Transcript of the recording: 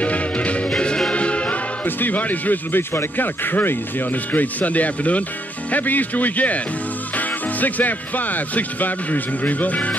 Steve Hardy's Original Beach Party. Kind of crazy on this great Sunday afternoon. Happy Easter weekend. 6 after 5, 65 degrees in Greenville.